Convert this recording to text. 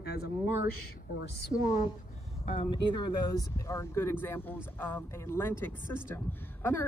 As a marsh or a swamp. Either of those are good examples of a lentic system. Other